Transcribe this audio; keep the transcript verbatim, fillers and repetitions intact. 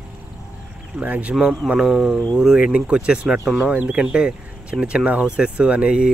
Maximum మనం ఊరు ఎండింగ్కి వచ్చేసినట్టున్నాం, ఎందుకంటే చిన్న చిన్న హౌసెస్ అనేవి.